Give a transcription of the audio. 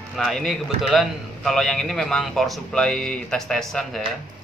Nah, ini kebetulan kalau yang ini memang power supply tes-tesan saya.